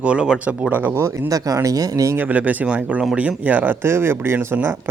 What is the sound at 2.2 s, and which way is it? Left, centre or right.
Speech, right.